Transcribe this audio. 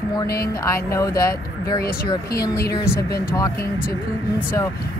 Morning. I know that various European leaders have been talking to Putin, so.